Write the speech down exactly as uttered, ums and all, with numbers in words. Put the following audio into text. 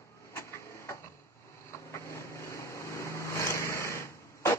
(no speech)